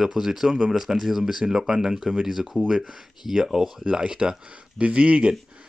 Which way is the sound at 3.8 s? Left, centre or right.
Right.